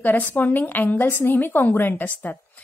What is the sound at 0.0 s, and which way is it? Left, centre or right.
A woman's voice, left.